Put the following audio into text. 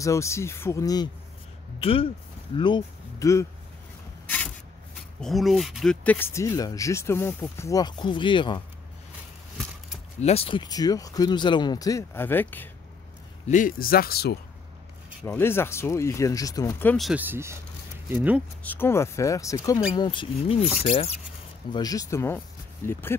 Nous a aussi fourni deux lots de rouleaux de textile, justement pour pouvoir couvrir la structure que nous allons monter avec les arceaux. Alors les arceaux, ils viennent justement comme ceci. Et nous, ce qu'on va faire, c'est comme on monte une mini-serre, on va justement les préparer.